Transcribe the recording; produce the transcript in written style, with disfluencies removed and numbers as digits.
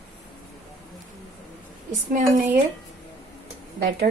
इसमें हमने ये बैटर।